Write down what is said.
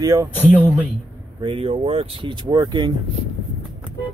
Heal me. Radio works, heat's working.